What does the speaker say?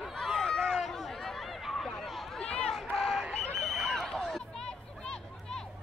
Got it.